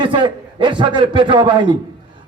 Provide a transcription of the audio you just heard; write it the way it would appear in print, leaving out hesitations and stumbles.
এরশাদের পেটোয়া বাহিনী।